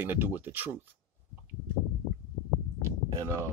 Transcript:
To do with the truth. And